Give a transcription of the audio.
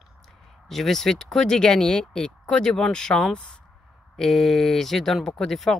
Je vous souhaite que de gagner et que de bonnes chances. Et je donne beaucoup d'efforts.